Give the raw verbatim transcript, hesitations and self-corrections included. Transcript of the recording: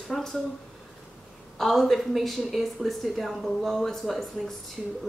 Frontal. All of the information is listed down below, as well as links to